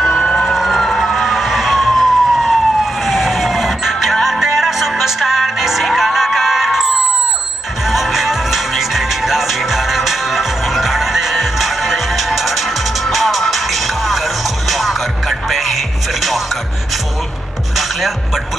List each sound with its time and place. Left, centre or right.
0.5 s emergency vehicle: centre
7.9 s music: centre